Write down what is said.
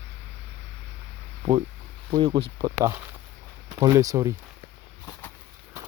보이고 싶었다. 벌레 소리.